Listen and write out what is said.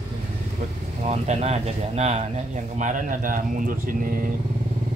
Ikut ngonten aja dia. Nah, ini yang kemarin ada mundur sini.